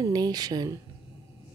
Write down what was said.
Nation.